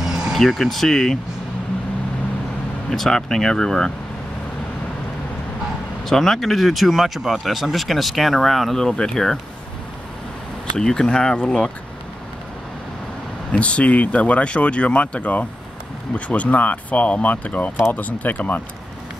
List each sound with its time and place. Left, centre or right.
0.0 s vehicle: centre
0.4 s speech: centre
2.9 s speech: centre
6.0 s speech: centre
10.8 s speech: centre
13.5 s speech: left